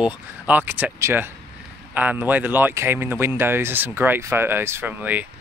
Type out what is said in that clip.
Architecture and the way the light came in the windows. There's some great photos from the